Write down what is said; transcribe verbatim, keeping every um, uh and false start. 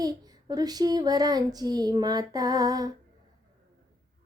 ऋषीवरांची माता.